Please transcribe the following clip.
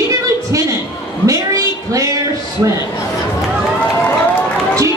Junior Lieutenant Mary Claire Swift.